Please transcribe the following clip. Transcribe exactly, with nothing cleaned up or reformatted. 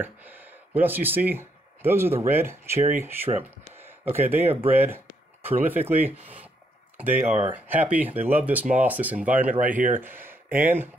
What else do you see? Those are the red cherry shrimp. Okay, they have bred prolifically. They are happy. They love this moss, this environment right here, and